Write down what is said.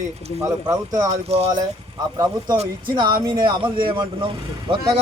వాళ్ళ ప్రభుత్వం ఆదుకోవాలి. ఆ ప్రభుత్వం ఇచ్చిన హామీనే అమలు చేయమంటున్నాం. కొత్తగా.